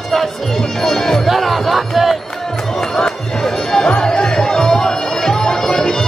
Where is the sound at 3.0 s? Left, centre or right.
Centre.